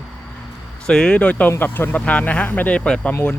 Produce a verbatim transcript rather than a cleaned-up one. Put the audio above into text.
ซื้อโดยตรงกับชลประทานนะฮะ ไม่ได้เปิดประมูล